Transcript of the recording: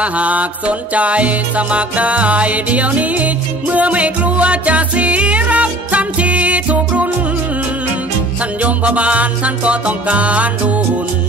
หากสนใจสมัครได้เดี๋ยวนี้เมื่อไม่กลัวจะเสียรับทันทีทุกรุ่น ท่านยมพบาลท่านก็ต้องการดูหุ่น